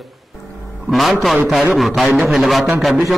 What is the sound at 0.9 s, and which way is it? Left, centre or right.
A man's voice, centre.